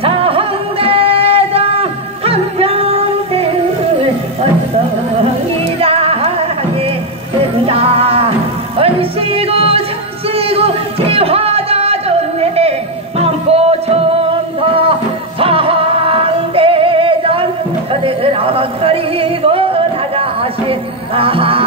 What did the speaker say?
성대장 한평생을 어성이라 하겠는가. 얼씨구 절씨구 지화자 좋네 만포천사 성대장 그들어 거리고 나가신다.